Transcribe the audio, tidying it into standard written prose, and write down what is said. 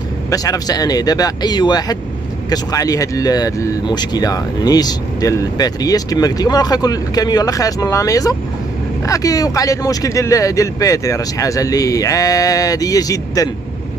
باش عرفت أنا دابا اي واحد كتوقع ليه هاد المشكلة نيت ديال الباتريات كما قلت لكم، واخا يكون الكاميو يلاه خارج من la maison كيوقع ليه هاد المشكل ديال ال batterie، راه شي حاجة اللي عادية جدا.